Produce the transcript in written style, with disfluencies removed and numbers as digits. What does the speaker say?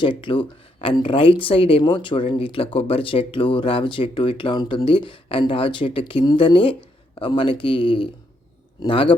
చెట్లు. And right side ఏమో చూడండి ఇట్లా కొబ్బరి చెట్లు, రావి చెట్టు ఇట్లా ఉంటుంది. అండ్ రావి చెట్టు కిందనే మనకి నాగ.